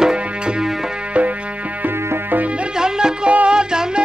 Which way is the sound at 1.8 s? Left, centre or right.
Right.